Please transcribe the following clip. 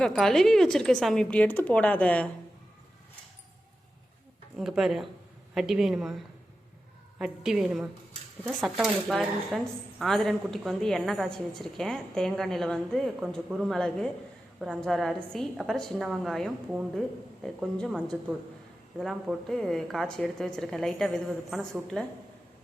கழுவி வச்சிருக்க சாமி, இப்படி எடுத்து போடாத. இங்கே பாரு, அடி வேணுமா, அடி வேணுமா? இதான் சட்டை வந்து பாருங்க ஃப்ரெண்ட்ஸ். ஆதிரன் குட்டிக்கு வந்து எண்ணெய் காய்ச்சி வச்சுருக்கேன். தேங்காய் எண்ணெயில் வந்து கொஞ்சம் குருமிளகு, ஒரு 5-6 அரிசி, அப்புறம் சின்ன வெங்காயம், பூண்டு, கொஞ்சம் மஞ்சத்தூள், இதெல்லாம் போட்டு காய்ச்சி எடுத்து வச்சுருக்கேன். லைட்டாக வெது வெதுப்பான சூட்டில்.